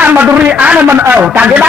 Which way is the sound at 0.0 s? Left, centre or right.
Right.